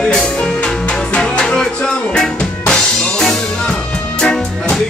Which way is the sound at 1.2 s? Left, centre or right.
Left.